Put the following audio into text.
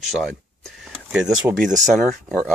Side. Okay, this will be the center, or